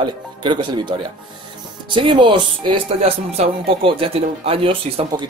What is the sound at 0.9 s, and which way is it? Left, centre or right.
Speech, right.